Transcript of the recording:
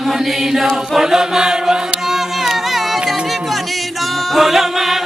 Nindo polo marwa. Polo marwa.